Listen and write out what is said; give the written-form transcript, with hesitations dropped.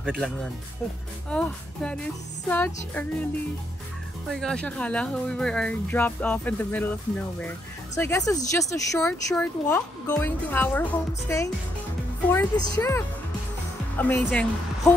Wait lang yun. Oh, that is such a relief. Oh my gosh, akala ko we were dropped off in the middle of nowhere. So I guess it's just a short, short walk going to our homestay for this trip. Amazing.